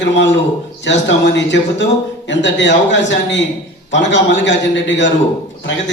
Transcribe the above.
కార్యక్రమాలు చేస్తామని చెబుతూ ఇంతటి అవకాశాన్ని పనకా మల్లికార్జున రెడ్డి గారు ప్రగతి.